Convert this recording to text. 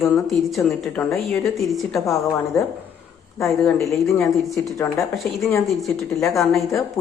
ഇതൊന്ന് തിരിച്ചൊന്നിട്ടിട്ടുണ്ട്. ഈ ഒരു തിരിച്ചിട്ട ഭാഗമാണിത്. ഇത് കണ്ടില്ലേ, ഇത് ഞാൻ തിരിച്ചിട്ടിട്ടുണ്ട്. പക്ഷേ ഇത് ഞാൻ തിരിച്ചിട്ടിട്ടില്ല, കാരണം ഇത്